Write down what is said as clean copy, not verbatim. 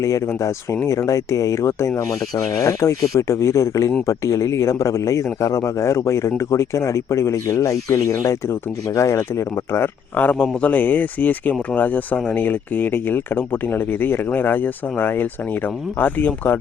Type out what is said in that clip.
விளையாடி வந்த அஸ்வின் 2025ஆம் ஆண்டுக்கான தக்க வைக்கப்பட்ட வீரர்களின் பட்டியலில் இடம்பெறவில்லை. இதன் காரணமாக ரூபாய் 2 கோடிக்கான அடிப்படை விலையில் IPL 2025 mega ஏலத்தில் இடம்பெற்றார். ஆரம்பம் முதலே சிஎஸ்கே மற்றும் ராஜஸ்தான் அணிகளுக்கு இடையில் கடும் போட்டி நிலவியது. ஏற்கனவே ராஜஸ்தான் ராயல்ஸ் அணியிடம் RTM card.